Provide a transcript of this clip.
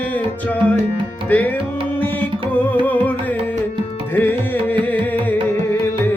চায় তেমনি করে ঢেলে।